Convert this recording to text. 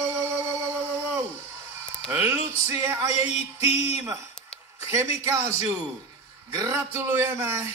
Lucie a její tým chemikářů. Gratulujeme.